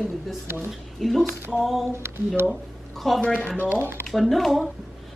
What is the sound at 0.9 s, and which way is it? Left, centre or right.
Speech, centre.